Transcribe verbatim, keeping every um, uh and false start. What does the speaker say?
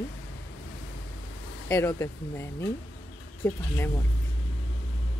Ερωτευμένη και πανέμορφη.